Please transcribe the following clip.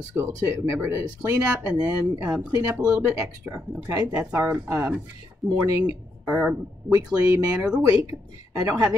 School too. Remember to just clean up and then clean up a little bit extra. Okay, that's our morning or weekly manner of the week. I don't have